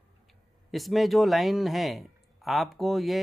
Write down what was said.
इसमें जो लाइन है आपको ये।